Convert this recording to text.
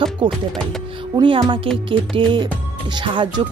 করতে পারি। উনি আমাকে কেটে সাহায্য।